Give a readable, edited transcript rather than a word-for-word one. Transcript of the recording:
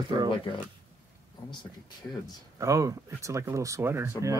Almost like a kid's. Oh, it's like a little sweater. Yeah.